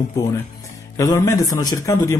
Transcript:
Compone. Gradualmente stanno cercando di.